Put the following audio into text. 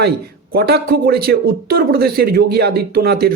কটাক্ষ করেছে উত্তরপ্রদেশের যোগী আদিত্যনাথের।